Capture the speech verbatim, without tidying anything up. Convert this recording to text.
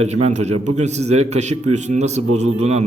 Ercüment Hoca. Bugün sizlere kaşık büyüsünün nasıl bozulduğunu anlatacağım.